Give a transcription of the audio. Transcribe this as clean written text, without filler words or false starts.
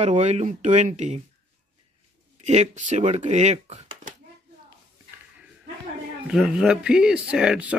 Volume 20, एक से बढ़कर एक। रफी सैड।